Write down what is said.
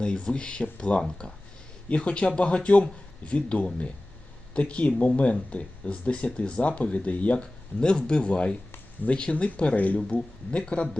Найвища планка. І хоча багатьом відомі такі моменти з 10 заповідей, як не вбивай, не чини перелюбу, не кради.